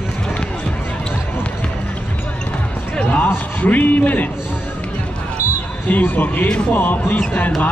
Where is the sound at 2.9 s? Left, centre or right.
Left.